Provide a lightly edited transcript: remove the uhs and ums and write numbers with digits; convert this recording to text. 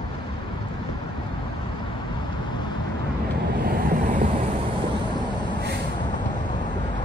(no speech)